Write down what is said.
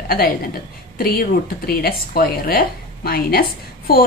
അതാ എഴുതേണ്ടത്. 3 root 3യുടെ square minus 4.